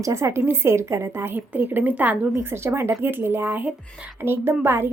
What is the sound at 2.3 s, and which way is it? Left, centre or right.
A woman's voice, right.